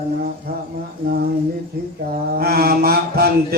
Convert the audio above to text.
Dhamanaṃ niṭṭhitaṃ. Āma bhante.